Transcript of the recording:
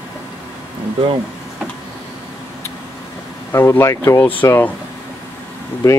And boom. I would like to also bring